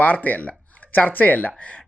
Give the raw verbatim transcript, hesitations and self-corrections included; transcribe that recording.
വാർത്തയല്ല, ചർച്ചയല്ല.